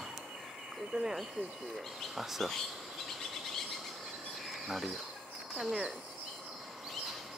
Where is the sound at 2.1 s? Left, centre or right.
Centre.